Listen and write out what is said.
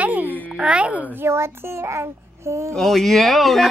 I'm your team and he. Oh yeah.